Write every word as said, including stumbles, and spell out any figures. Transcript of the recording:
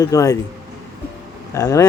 നിൽക്കണമാതിരി. അങ്ങനെ.